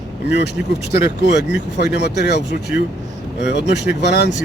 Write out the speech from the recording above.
Miłośników czterech kółek. Michu fajny materiał wrzucił odnośnie gwarancji.